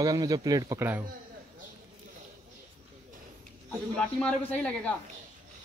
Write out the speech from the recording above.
बगल में जो प्लेट पकड़ा है वो। अभी गुलाटी मारे को सही लगेगा।